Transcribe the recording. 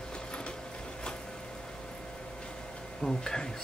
Okay,